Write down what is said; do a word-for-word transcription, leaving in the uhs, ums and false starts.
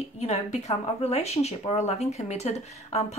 you know, become a relationship or a loving, committed um,